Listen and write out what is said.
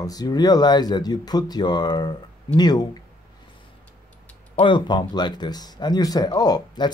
You realize that you put your new oil pump like this and you say, oh, let's